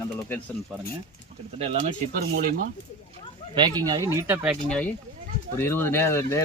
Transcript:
அந்த லொக்கேஷன் பாருங்கள். கிட்டத்தட்ட எல்லாமே டிப்பர் மூலியமாக பேக்கிங் ஆகி, நீட்டாக பேக்கிங் ஆகி ஒரு 20 நேரம்.